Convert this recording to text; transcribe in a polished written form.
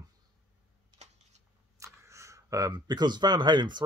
Because Van Halen 3